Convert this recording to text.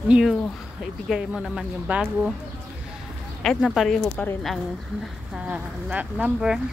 New, ibigay mo naman yung bago. Kahit na pareho pa rin ang number.